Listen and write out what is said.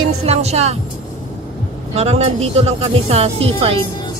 Lang siya. Parang nandito lang kami sa C5.